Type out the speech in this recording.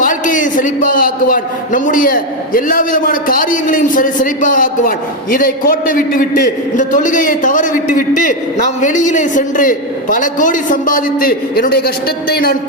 வாழ்க்கையை செழிப்பாக ஆக்குவான், நம்முடைய எல்லா விதமான காரியங்களையும் செழிப்பாக ஆக்குவான். இதை கோட்டை விட்டு விட்டு, இந்த தொழுகையை தவற விட்டு விட்டு நாம் வெளியிலே சென்று பல கோடி சம்பாதித்து என்னுடைய கஷ்டத்தை நான்